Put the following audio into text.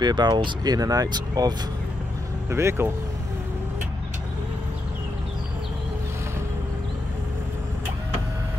Beer barrels in and out of the vehicle.